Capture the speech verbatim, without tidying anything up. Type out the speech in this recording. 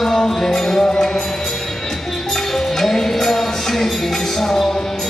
All day long, make love singing songs.